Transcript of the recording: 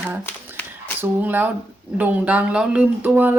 สูงแล้วโด่งดังแล้วลืมตัว